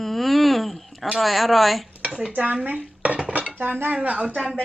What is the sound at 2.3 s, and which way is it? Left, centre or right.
Dishes, right.